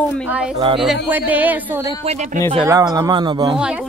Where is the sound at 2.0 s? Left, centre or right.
Right.